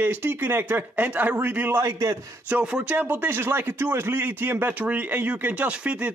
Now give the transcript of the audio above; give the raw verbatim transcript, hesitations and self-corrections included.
S T connector, and I really like that. So for example, this is like a two S lithium battery, and you can just fit it.